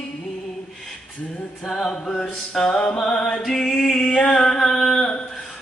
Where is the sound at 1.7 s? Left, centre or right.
Centre.